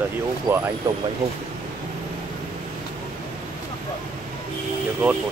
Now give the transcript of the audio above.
Sở hữu của anh Tùng và anh Hùng. Chiếc Gốt.